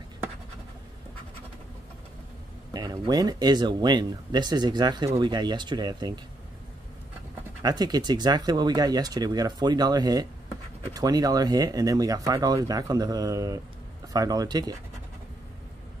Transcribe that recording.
And a win is a win. This is exactly what we got yesterday, I think. I think it's exactly what we got yesterday. We got a $40 hit, a $20 hit, and then we got $5 back on the $5 ticket.